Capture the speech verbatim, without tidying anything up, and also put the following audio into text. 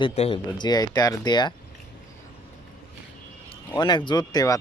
দিতে হইব, জিআই তার দেয়া অনেক জোরতে।